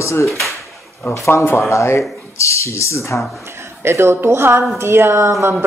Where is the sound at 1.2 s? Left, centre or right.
Left.